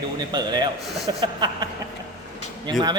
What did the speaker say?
ดูในเปิดแล้ว ยังมาไม่